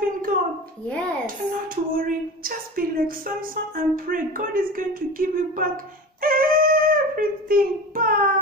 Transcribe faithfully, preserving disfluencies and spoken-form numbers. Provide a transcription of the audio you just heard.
In God. Yes. Do not worry. Just be like Samson and pray. God is going to give you back everything back.